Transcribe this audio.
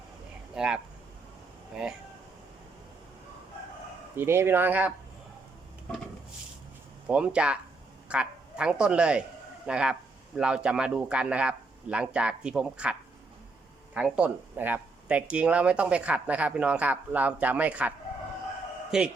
นะครับ ทีนี้พี่น้องครับ ผมจะขัดทั้งต้นเลยนะครับ เราจะมาดูกันนะครับ หลังจากที่ผมขัด ทั้งต้นนะครับ แต่กิ่งเราไม่ต้องไปขัดนะครับ พี่น้องครับ เราจะไม่ขัด ที่